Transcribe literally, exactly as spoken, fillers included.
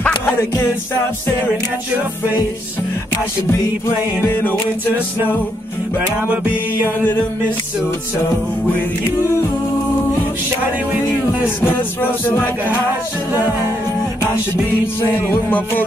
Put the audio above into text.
But I can't stop staring at your face. I should be playing in the winter snow, but I'ma be under the mistletoe with you. Shawty, with you, it's roasting like a hot July. I should be playing with my.